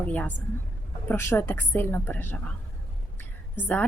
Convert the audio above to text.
Пов'язано, про що я так сильно переживала. Зараз.